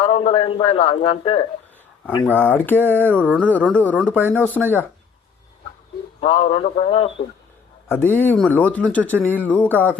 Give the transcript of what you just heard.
680లా ఇంక అంతే. ఆడికే రెండు రెండు రెండు పైన వస్తున్నాయి ఇక. రెండు పైన వస్తుంది. అది లోతు నుంచి వచ్చే నీళ్లు ఒక హాఫ్.